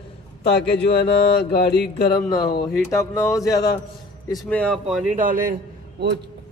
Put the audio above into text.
ताकि जो है ना गाड़ी गर्म ना हो, हीट अप ना हो ज़्यादा। इसमें आप पानी डालें, वो।